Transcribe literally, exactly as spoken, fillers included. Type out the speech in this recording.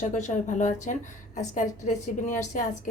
আশা করি সবাই ভালো আছেন। আজকে আরেকটি রেসিপি নিয়ে আসছি। আজকে।